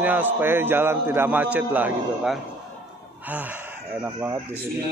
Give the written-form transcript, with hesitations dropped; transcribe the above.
Supaya jalan tidak macet lah gitu kan. Hah, enak banget di sini.